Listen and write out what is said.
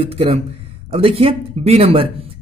व्युत्क्रम। अब देखिए बी नंबर।